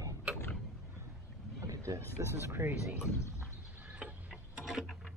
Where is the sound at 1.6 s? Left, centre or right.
Right.